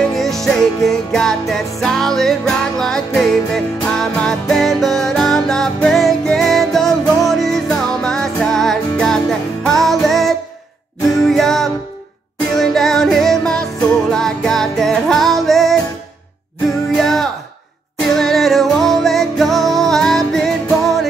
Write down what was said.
Is shaking, got that solid rock like pavement. I might bend, but I'm not breaking. The Lord is on my side. Got that hallelujah feeling down in my soul. I got that hallelujah feeling and it won't let go. I've been born.